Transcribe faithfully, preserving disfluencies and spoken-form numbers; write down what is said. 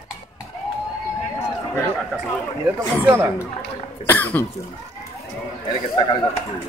¿Y esto funciona? Eso funciona. El que está a cargo.